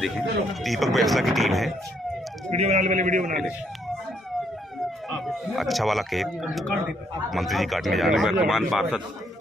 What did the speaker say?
दीपक बैंसला की टीम है। वीडियो बना ले, वीडियो बना ले। अच्छा वाला केक मंत्री जी काटने जा रहे हैं। वर्तमान पार्षद।